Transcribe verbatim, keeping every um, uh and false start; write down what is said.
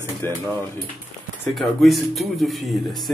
Sessenta e nove. Você cagou isso tudo, filha?